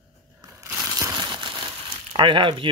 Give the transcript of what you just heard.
I have